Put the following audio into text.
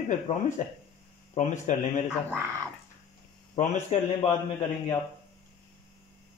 फिर प्रॉमिस है, प्रॉमिस कर लें मेरे साथ, प्रॉमिस कर लें, बाद में करेंगे आप।